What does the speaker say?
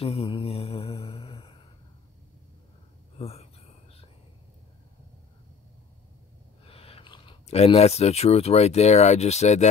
And that's the truth right there. I just said that.